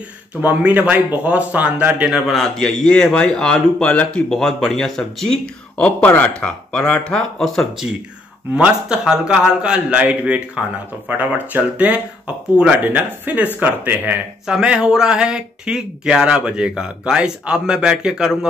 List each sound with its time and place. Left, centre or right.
0.4 s speech: centre
2.3 s speech: centre
8.5 s speech: centre
14.4 s speech: centre